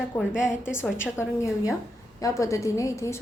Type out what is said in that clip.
कोळंबे आहेत ते स्वच्छ करून घेऊया. या पद्धतीने इथे.